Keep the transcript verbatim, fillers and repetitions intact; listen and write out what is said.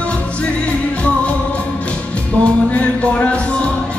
Sigo con el corazón.